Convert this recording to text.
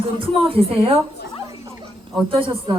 지금 품어 계세요? 어떠셨어요?